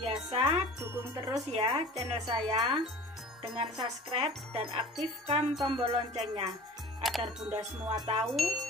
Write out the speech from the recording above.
Biasa, dukung terus ya channel saya dengan subscribe dan aktifkan tombol loncengnya agar Bunda semua tahu.